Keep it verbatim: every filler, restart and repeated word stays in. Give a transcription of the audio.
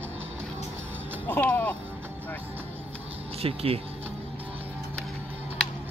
おお、ナイス。チキ。